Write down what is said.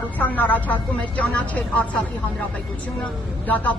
Առաջարկում էր ճանաչել Արցախի Հանրապետությունը, դատապարտել։